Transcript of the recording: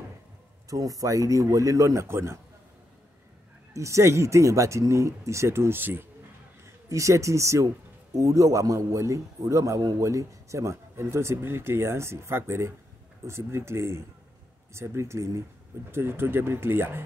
tó ń fa ire wọlé lọ́nàkọnà. Iṣẹ́ yìí, téèyàn bá ti ní iṣẹ́ tó ń ṣe, iṣẹ́ tí ń ṣe o, orí ọ̀wà máa wọlé, orí ọ̀wà máa wọlé. Sẹ́mọ̀ ẹni tó ń ṣe bricklayer ń sìn fàpẹ̀rẹ̀, ó ṣe bricklayer, iṣẹ́ bricklayer ni, tó jẹ́ bricklayer.